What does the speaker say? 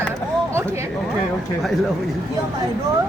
오케이. 오케이, 오케이. I love 일본. Here my roll.